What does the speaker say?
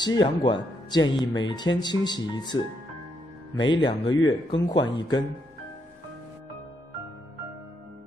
吸氧管建议每天清洗一次，每2个月更换一根。